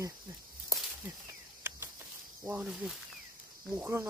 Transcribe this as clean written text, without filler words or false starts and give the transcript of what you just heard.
Wow, នេះ មូខ្លាំង។